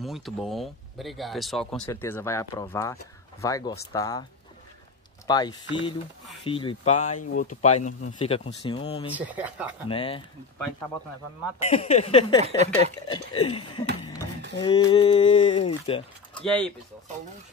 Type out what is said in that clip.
Muito bom. Obrigado. O pessoal com certeza vai aprovar, vai gostar. Pai e filho, filho e pai, o outro pai não fica com ciúme, né? O pai tá botando pra me matar. Eita! E aí, pessoal, só luxo.